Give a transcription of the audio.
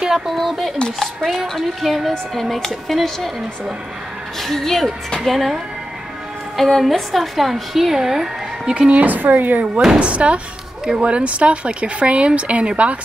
It up a little bit and you spray it on your canvas and it makes it finish it and it makes it look cute, you know? And then this stuff down here you can use for your wooden stuff, like your frames and your boxes.